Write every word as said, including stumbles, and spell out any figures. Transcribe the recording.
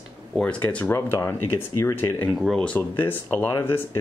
or it gets rubbed on, it gets irritated and grows. So this, a lot of this